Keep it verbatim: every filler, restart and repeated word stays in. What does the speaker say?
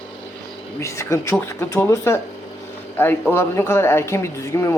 Bir sıkıntı, çok sıkıntı olursa er, olabildiğim kadar erken bir düzgün bir